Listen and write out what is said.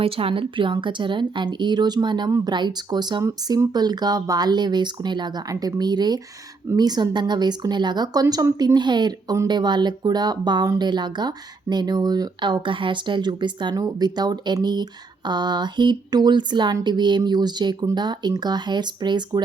My channel Priyanka Charan. And ఈరోజు మనం brides కోసం సింపుల్గా వాళ్ళే వేసుకునేలాగా, అంటే మీరే మీ సొంతంగా వేసుకునేలాగా, కొంచెం థిన్ హెయిర్ ఉండే వాళ్ళకి కూడా బాగుండేలాగా నేను ఒక హెయిర్ స్టైల్ చూపిస్తాను. Without any heat tools లాంటివి ఏం యూజ్ చేయకుండా, ఇంకా హెయిర్ స్ప్రేస్ కూడా.